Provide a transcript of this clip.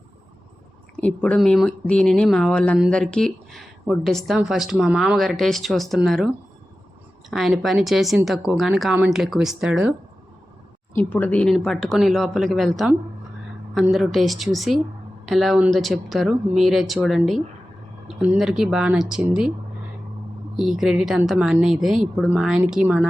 ఇప్పుడు మేము దీనిని మా వాళ్ళందరికీ వడ్డిస్తాం. ఫస్ట్ మా మామగారు టేస్ట్ చూస్తున్నారు. ఆయన పని చేసిన తక్కువ కానీ కామెంట్లు ఎక్కువ ఇస్తాడు. ఇప్పుడు దీనిని పట్టుకొని లోపలికి వెళ్తాం. అందరూ టేస్ట్ చూసి ఎలా ఉందో చెప్తారు. మీరే చూడండి. అందరికీ బాగా నచ్చింది. ఈ క్రెడిట్ అంతా మా అన్నయ్యదే. ఇప్పుడు మా ఆయనకి మా